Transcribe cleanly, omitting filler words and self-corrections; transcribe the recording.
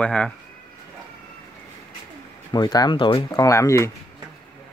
Hả? 18 tuổi, con làm gì?